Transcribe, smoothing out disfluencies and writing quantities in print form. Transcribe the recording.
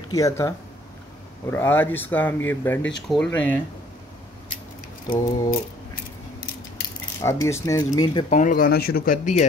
किया था और आज इसका हम ये बैंडेज खोल रहे हैं। तो अब इसने ज़मीन पे पाँव लगाना शुरू कर दिया।